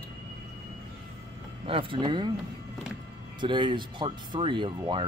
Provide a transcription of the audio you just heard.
Afternoon. Today is part 3 of wire